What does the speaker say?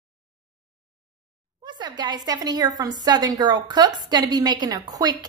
What's up, guys? Stephanie here from Southern Girl Cooks. Gonna be making a quick